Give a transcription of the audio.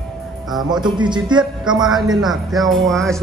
Mọi thông tin chi tiết các bác hãy liên lạc theo hai số.